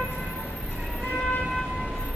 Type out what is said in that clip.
(no speech)